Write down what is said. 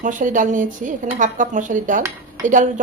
মশারি ডাল নিয়েছি, এখানে হাফ কাপ মশারির ডাল। এই ডাল।